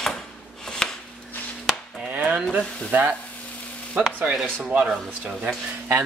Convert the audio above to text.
And that, whoops, sorry, there's some water on the stove there. And